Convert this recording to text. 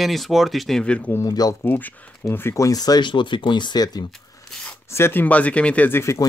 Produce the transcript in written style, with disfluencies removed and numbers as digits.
Sport, isto tem a ver com o Mundial de Clubes. Um ficou em sexto, o outro ficou em sétimo. Sétimo basicamente é dizer que ficou